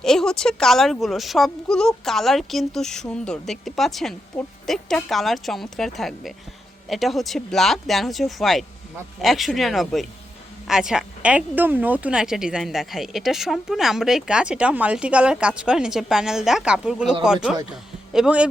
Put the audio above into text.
এই হচ্ছে কালারগুলো, সবগুলো কালার কিন্তু সুন্দর, দেখতে পাচ্ছেন প্রত্যেকটা কালার চমৎকার থাকবে। এটা হচ্ছে ব্ল্যাক, দেন হচ্ছে হোয়াইট, 199। আচ্ছা, একদম নতুন একটা ডিজাইন দেখাই। এটা সম্পূর্ণ আমরাই কাজ, এটাও মাল্টি কালার কাজ করে, নিচে প্যানেল দেওয়া, কাপড়গুলো কটন এবং।